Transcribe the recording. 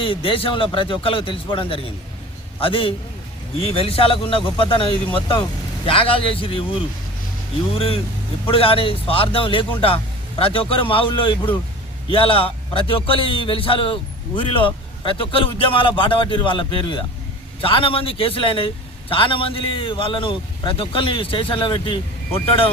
దేశంలో ప్రతి ఒక్కరికి తెలిసిపోవడం జరిగింది. అది ఈ వెలిశాలకు ఉన్న గొప్పతనం. ఇది మొత్తం త్యాగాలు చేసిర్రు ఈ ఊరు. ఈ ఊరు ఎప్పుడు కానీ స్వార్థం లేకుండా ప్రతి ఒక్కరు మా ఊళ్ళో ఇప్పుడు ఇవాళ ప్రతి ఒక్కరు ఈ వెలిశాలు ఊరిలో ప్రతి ఒక్కరు ఉద్యమాల బాట పట్టిరు వాళ్ళ పేరు మీద. చాలా మంది కేసులు అయినాయి. చాలా మంది వాళ్ళను ప్రతి ఒక్కరిని స్టేషన్లో పెట్టి కొట్టడం.